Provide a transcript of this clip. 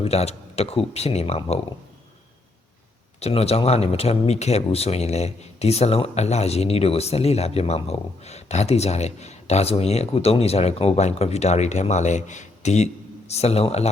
ပျူတာတစ်ခုဖြစ်နေမှာမဟုတ်ဘူး။ကျွန်တော်ကျောင်းကနေမထွက်မိခဲ့ဘူးဆိုရင်လည်းဒီစာလုံးအလှရေးနည်းတွေကိုဆက်လေ့လာဖြစ်မှာမဟုတ်ဘူး။ဒါသိကြတယ်ဒါဆိုရင်အခုသုံးနေကြတဲ့ကိုယ်ပိုင်ကွန်ပျူတာတွေထဲမှာလည်းဒီစာလုံးအလှ